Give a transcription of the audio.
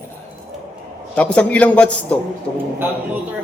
Tapos ang ilang watts to? Itong Ang motor.